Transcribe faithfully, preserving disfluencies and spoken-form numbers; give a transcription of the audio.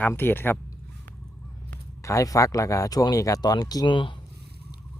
ามเทศครับ ขายฟักแล้วก็ช่วงนี้ก็ตอนกิ่ง